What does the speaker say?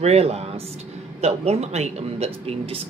Realised that one item that's been